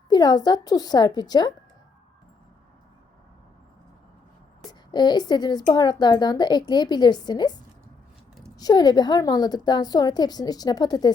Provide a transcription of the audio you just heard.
Biraz da tuz serpeceğim. İstediğiniz baharatlardan da ekleyebilirsiniz. Şöyle bir harmanladıktan sonra tepsinin içine patates.